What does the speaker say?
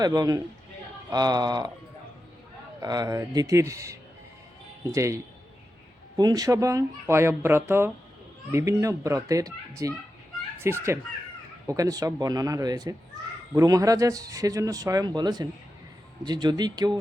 এবং দিতির যেই পুংসবং পয়ব্রত, বিভিন্ন ব্রতের যে সিস্টেম, ওখানে সব বর্ণনা রয়েছে। গুরু মহারাজা সেজন্য স্বয়ং বলেছেন যে যদি কেউ